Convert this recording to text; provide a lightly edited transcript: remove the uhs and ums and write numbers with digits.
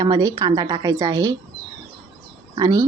यामध्ये कांदा टाकायचा आहे आणि.